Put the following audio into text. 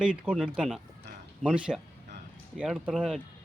ಇಟ್ಕೊಂಡು ನಡೀತಾನ ಮನುಷ್ಯ. ಎರಡು ಥರ.